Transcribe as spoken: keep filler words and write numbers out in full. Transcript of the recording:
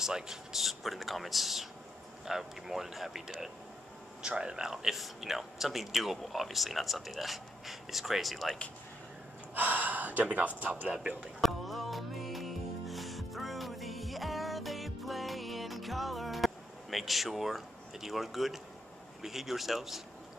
Like, just put in the comments. I would be more than happy to try them out. If, you know, something doable, obviously, not something that is crazy, like jumping off the top of that building. Follow me through the air, they play in color. Make sure that you are good and behave yourselves.